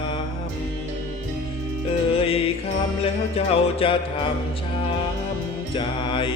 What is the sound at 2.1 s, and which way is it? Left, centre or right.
Music, left.